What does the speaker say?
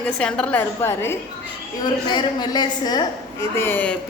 எங்கள் சென்டரில் இருப்பார். இவர் பேர் மெல்லேசு. இது.